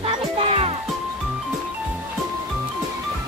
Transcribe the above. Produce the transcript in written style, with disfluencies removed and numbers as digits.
食べた。